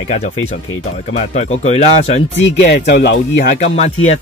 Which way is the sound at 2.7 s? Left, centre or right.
Left.